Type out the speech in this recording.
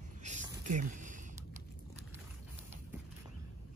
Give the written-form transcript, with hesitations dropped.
Stem.